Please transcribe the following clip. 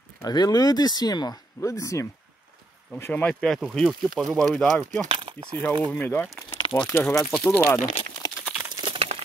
Vai ver lá de cima, ó. Lá de cima. Vamos chegar mais perto do rio aqui, pra ver o barulho da água aqui, ó. Aqui você já ouve melhor. Ó, aqui ó, jogado pra todo lado, ó.